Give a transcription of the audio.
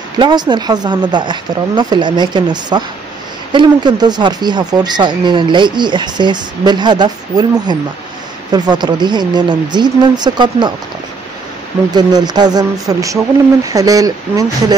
لحسن الحظ هنضع احترامنا في الأماكن الصح اللي ممكن تظهر فيها فرصة إننا نلاقي إحساس بالهدف والمهمة في الفترة دي، إننا نزيد من ثقتنا أكتر. ممكن نلتزم في الشغل من خلال.